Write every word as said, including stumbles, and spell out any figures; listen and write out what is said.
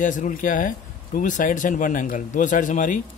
Rule क्या है? Two sides and one angle. दो साइड्स हमारी।